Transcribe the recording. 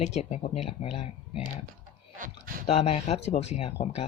เลข 7ไม่พบในหลักหน่วยล่างนะครับ ต่อมาครับ 16 สิงหาคมครั